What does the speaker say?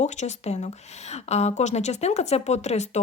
Частинок. Кожна частинка — це по 3.